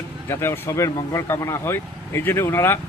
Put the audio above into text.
যাতে সবের মঙ্গল কামনা হয়, এই জন্য ওনারা।